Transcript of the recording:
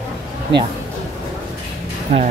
เนี่ย